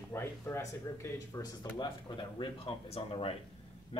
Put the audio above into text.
Right thoracic rib cage versus the left, or that rib hump is on the right.